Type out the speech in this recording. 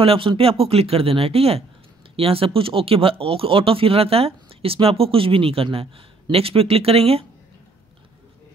वाले ऑप्शन पे आपको क्लिक कर देना है, ठीक है। यहाँ सब कुछ okay auto fill रहता है, इसमें आपको कुछ भी नहीं करना है। नेक्स्ट पे क्लिक करेंगे।